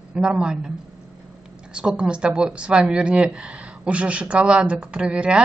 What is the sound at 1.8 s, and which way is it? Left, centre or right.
Speech, centre.